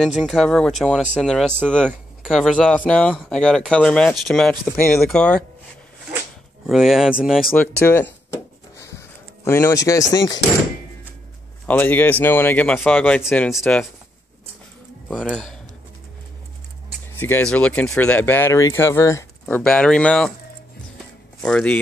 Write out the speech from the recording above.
Engine cover, which I want to send the rest of the covers off now. I got it color matched to match the paint of the car. Really adds a nice look to it. Let me know what you guys think. I'll let you guys know when I get my Foglights in and stuff. But if you guys are looking for that battery cover or battery mount or the